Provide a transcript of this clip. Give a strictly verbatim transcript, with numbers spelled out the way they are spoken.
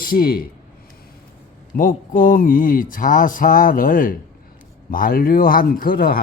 시 목공이 자살을 만료한 그러한.